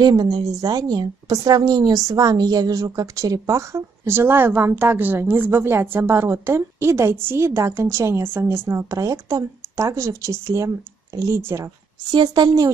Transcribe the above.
Время на вязание. По сравнению с вами я вяжу как черепаха. Желаю вам также не сбавлять обороты и дойти до окончания совместного проекта также в числе лидеров. Все остальные